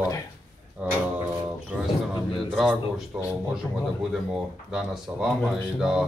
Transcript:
Prvenstveno nam je drago što možemo da budemo danas sa vama i da